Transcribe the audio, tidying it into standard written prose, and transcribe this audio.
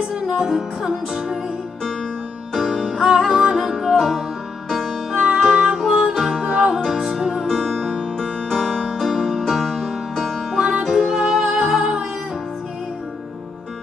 Another country. I wanna go too. Wanna go with you.